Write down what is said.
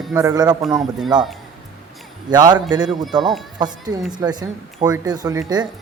எப்பவுமே ரெகுலராக பண்ணுவாங்க பார்த்தீங்களா? யாருக்கு டெலிவரி கொடுத்தாலும் ஃபஸ்ட்டு இன்ஸ்டலேஷன் போயிட்டு சொல்லிவிட்டு.